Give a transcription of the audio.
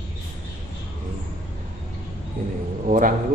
Ini orang itu.